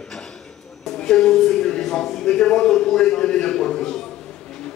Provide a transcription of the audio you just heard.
Que nous sécurisons et que votre cour est tenue et protégée.